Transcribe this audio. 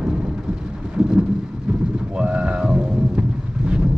Wow.